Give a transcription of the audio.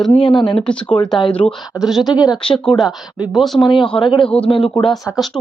ಜರ್ನಿಯನ್ನ ನೆನಪಿಸಿಕೊಳ್ತಾ ಇದ್ರು. ಅದ್ರ ಜೊತೆಗೆ ರಕ್ಷಕ್ ಕೂಡ ಬಿಗ್ ಬಾಸ್ ಮನೆಯ ಹೊರಗಡೆ ಹೋದ್ಮೇಲೂ ಕೂಡ ಸಾಕಷ್ಟು.